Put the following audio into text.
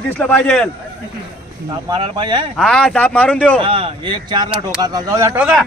दिसलं पाहिजे. ताप मारायला पाहिजे. हा, चाप मारून देऊ. हा, 1-4 ला ठोका, जाऊ द्या ठोका.